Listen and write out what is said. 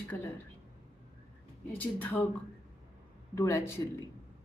Colour याची धग डोळ्यात शिरली.